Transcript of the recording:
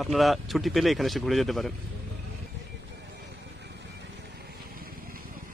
আপনারা ছুটি পেলে এখানে এসে ঘুরে যেতে পারেন।